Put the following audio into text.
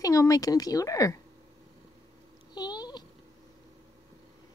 On my computer.